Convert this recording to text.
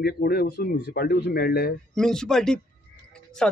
कोणूय वचून म्युनिसिपालिटी वचून मेळ्ळे? म्युनिसिपालिटी.